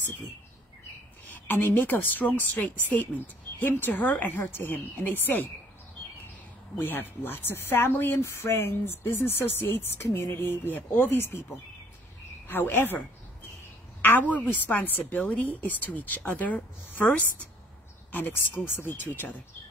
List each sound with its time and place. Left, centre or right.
1.5 s speech: left
6.8 s speech: left
12.4 s speech: left
14.0 s speech: left
18.1 s speech: left